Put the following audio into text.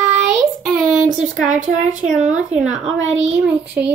Guys, and subscribe to our channel if you're not already. Make sure you